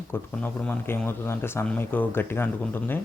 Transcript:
కొట్టుకున్నప్పుడు మనకి ఏమవుతుందంటే సన్మైకా గట్టిగా అంటుకుంటుంది.